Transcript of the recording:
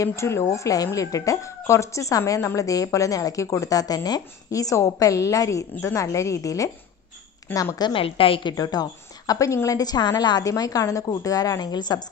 To law ഫ്ലെയിമിലിട്ടിട്ട് കുറച്ച് സമയം നമ്മൾ ഇതേപോലെ ഒന്ന് ഇളക്കി കൊടുത്താൽ തന്നെ ഈ സോപ്പ് എല്ലാ ഇത് നല്ല രീതിയിൽ നമുക്ക് മെൽട്ടായി കിട്ടും കേട്ടോ. അപ്പോൾ നിങ്ങളെന്റെ ചാനൽ ആദ്യമായി കാണുന്ന കൂട്ടുകാരാണെങ്കിൽ.